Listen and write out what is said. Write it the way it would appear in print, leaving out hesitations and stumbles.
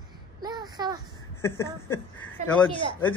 لا خلاص. يلا اجلس.